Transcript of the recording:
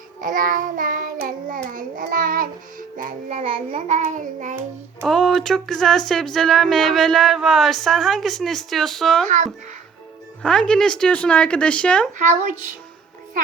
La la la la la la la la la la la la la. Oo, çok güzel sebzeler, meyveler var. Sen hangisini istiyorsun? Hangini istiyorsun arkadaşım? Havuç.